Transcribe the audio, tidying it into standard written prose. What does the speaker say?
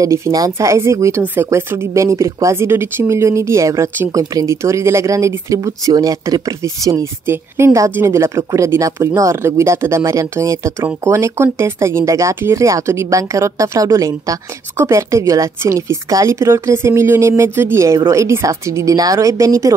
Di Finanza ha eseguito un sequestro di beni per quasi 12 milioni di euro a 5 imprenditori della grande distribuzione e a 3 professionisti. L'indagine della Procura di Napoli Nord, guidata da Maria Antonietta Troncone, contesta agli indagati il reato di bancarotta fraudolenta, scoperte violazioni fiscali per oltre 6 milioni e mezzo di euro e disastri di denaro e beni per